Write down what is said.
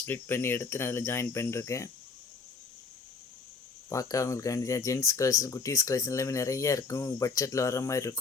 Split பண்ணி எடுத்து நான் அதில் ஜாயின் பண்ணிருக்கேன். பார்க்காதவங்களுக்காண்டி தான். ஜென்ட்ஸ் கலெக்ஷன், குட்டீஸ் கலெக்ஷன் எல்லாமே நிறையா இருக்கும். பட்ஜெட்டில் வர்ற மாதிரி இருக்கும்.